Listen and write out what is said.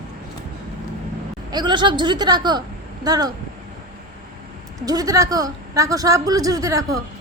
এগুলো সব ঝুড়িতে রাখো, ধরো ঝুড়িতে রাখো, রাখো সবগুলো ঝুড়িতে রাখো।